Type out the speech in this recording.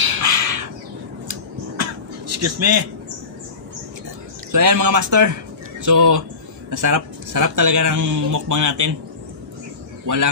Excuse me. So ayan mga master. So masarap, sarap talaga ng mukbang natin. Walang